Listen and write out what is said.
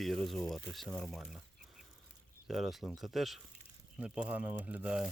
І розвивати все нормально. Ця рослинка теж непогано виглядає.